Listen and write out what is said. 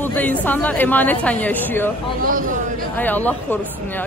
İnsanlar emaneten yaşıyor. Ay Allah korusun ya.